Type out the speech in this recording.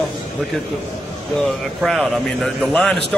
Look at the crowd. I mean, the line is starting.